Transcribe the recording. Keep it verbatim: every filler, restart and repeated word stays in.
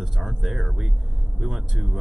Just aren't there. We we went to.